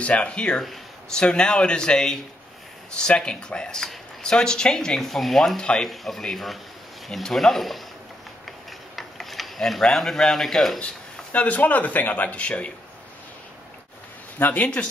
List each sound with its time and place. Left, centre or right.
0.0 s speech: centre
8.5 s mechanisms: centre
11.3 s speech: left
14.4 s speech: left